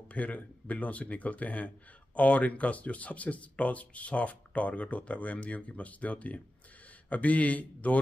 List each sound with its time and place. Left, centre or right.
0.1 s speech: left